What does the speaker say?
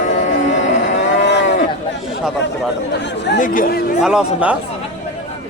77 78। ভালো আছে না?